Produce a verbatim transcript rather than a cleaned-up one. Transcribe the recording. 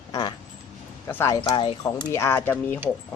อ่ะ ก็ใส่ไปของ VR จะมี หก